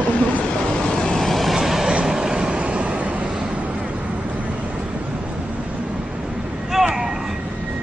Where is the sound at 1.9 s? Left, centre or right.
Right.